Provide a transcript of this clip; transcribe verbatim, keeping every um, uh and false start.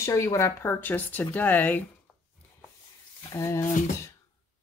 Show you what I purchased today. And